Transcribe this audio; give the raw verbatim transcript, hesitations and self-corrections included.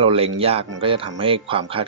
เราเล็งยากมันก็จะทำให้ความคลาด